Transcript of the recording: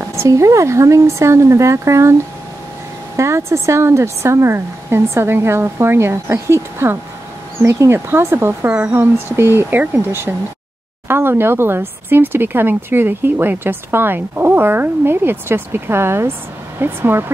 So you hear that humming sound in the background? That's a sound of summer in Southern California, a heat pump, making it possible for our homes to be air conditioned. Aloe nobilis seems to be coming through the heat wave just fine, or maybe it's just because it's more